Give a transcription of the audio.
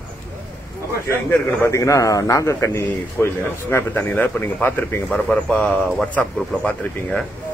எங்கே இருக்குன்னு பார்த்தீங்கன்னா நாகக்கன்னி கோயில் சுங்காய்பத்தானியில். இப்போ நீங்கள் பார்த்துருப்பீங்க, பரபரப்பாக வாட்ஸ்அப் குரூப்பில் பார்த்துருப்பீங்க.